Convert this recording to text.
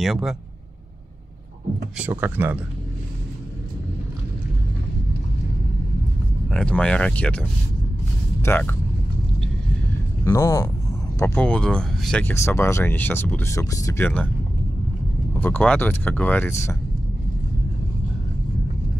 Небо. Все как надо. Это моя ракета. Так. Но по поводу всяких соображений сейчас буду все постепенно выкладывать, как говорится.